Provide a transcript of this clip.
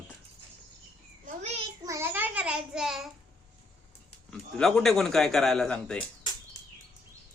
Mummy, मला काय करायचंय? तुला कुठे कोण काय करायला सांगतंय?